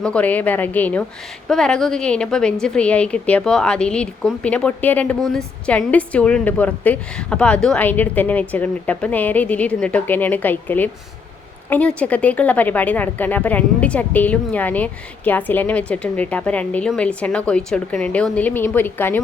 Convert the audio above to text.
കുറേ വിറകേനു. ഇപ്പോൾ വിറകൊക്കെ കഴിഞ്ഞപ്പോൾ ബെഞ്ച് ഫ്രീ ആയി കിട്ടിയപ്പോൾ അതിലിരിക്കും. പിന്നെ പൊട്ടിയ രണ്ട് സ്റ്റൂളുണ്ട് പുറത്ത്. അപ്പോൾ അതും അതിന്റെ അടുത്ത് തന്നെ വെച്ചിട്ടുണ്ട്. അപ്പോൾ നേരെ ഇതിലിരുന്നിട്ടൊക്കെ തന്നെയാണ് കഴിക്കൽ. ഇനി ഉച്ചക്കത്തേക്കുള്ള പരിപാടി നടക്കുകയാണ്. അപ്പോൾ രണ്ട് ചട്ടിയിലും ഞാൻ ഗ്യാസിൽ തന്നെ വെച്ചിട്ടുണ്ട് കേട്ടോ. അപ്പോൾ രണ്ടിലും വെളിച്ചെണ്ണ കൊഴിച്ച് കൊടുക്കുന്നുണ്ട്. ഒന്നിൽ മീൻ പൊരിക്കാനും.